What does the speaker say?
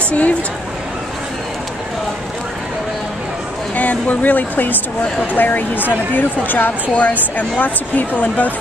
Received. And we're really pleased to work with Larry. He's done a beautiful job for us, and lots of people in both